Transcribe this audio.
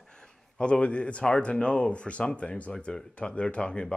Although it's hard to know for some things, like they're talking about.